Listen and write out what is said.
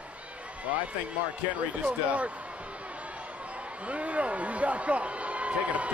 Well, I think Mark Henry just No, you back up. Taking a